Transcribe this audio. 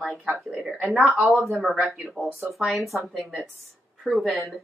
Calculator. And not all of them are reputable, so find something that's proven.